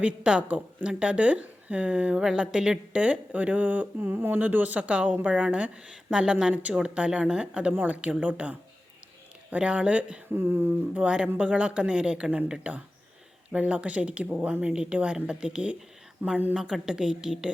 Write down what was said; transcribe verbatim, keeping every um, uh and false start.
വിത്താക്കും. എന്നിട്ടത് വെള്ളത്തിലിട്ട് ഒരു മൂന്ന് ദിവസമൊക്കെ ആവുമ്പോഴാണ് നല്ല നനച്ച് കൊടുത്താലാണ് അത് മുളയ്ക്കുള്ളൂ കേട്ടോ. ഒരാൾ വരമ്പുകളൊക്കെ നേരെയാക്കണുണ്ട് കേട്ടോ. വെള്ളമൊക്കെ ശരിക്ക് പോകാൻ വേണ്ടിയിട്ട് വരമ്പത്തേക്ക് മണ്ണൊക്കെ ഇട്ട് കയറ്റിയിട്ട്.